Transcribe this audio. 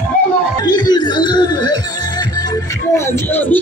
Bibi nang ru tu he.